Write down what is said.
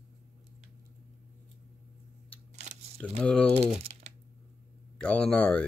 Danilo Gallinari.